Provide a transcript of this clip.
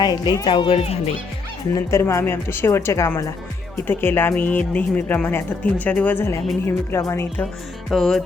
काय लईच अवघड झाले. नंतर मग आम्ही आमच्या शेवटच्या कामाला इथं केलं. आम्ही नेहमीप्रमाणे आता 3-4 दिवस झाले आम्ही नेहमीप्रमाणे इथं.